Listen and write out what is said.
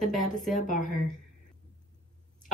Bad to say about her.